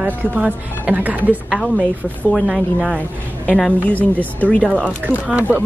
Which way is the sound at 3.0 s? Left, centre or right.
Centre.